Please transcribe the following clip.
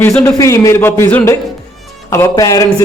Puppies ഉണ്ട്, female puppies ഉണ്ട്. അപ്പോൾ പേരൻസിന്റെ